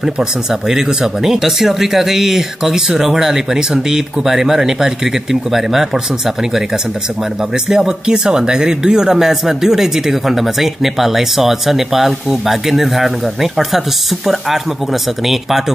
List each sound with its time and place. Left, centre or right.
0.0 s speech: centre
7.7 s speech: centre